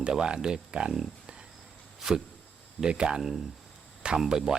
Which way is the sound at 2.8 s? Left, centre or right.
Right.